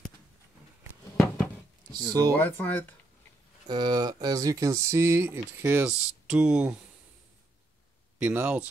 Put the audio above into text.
So, white side. As you can see, it has two pinouts.